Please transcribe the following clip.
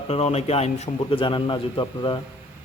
আপনারা অনেকে আইন সম্পর্কে জানেন না, যেহেতু আপনারা।